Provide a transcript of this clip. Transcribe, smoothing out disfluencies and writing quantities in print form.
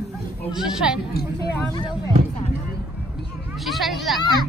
She's trying. She's trying to do that art.